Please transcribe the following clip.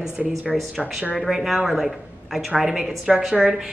The city is very structured right now, or like I try to make it structured.